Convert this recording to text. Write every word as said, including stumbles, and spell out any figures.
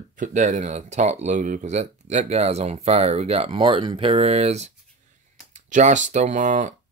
Put that in a top loader because that, that guy's on fire. We got Martin Perez, Josh Staumont,